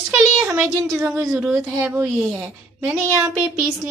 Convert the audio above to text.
इसके लिए हमें जिन चीज़ों की ज़रूरत है वो ये है। मैंने यहाँ पे पीस।